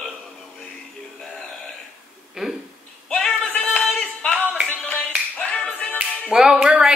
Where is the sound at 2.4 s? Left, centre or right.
Centre.